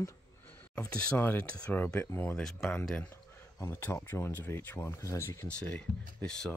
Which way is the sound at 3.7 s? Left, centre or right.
Left.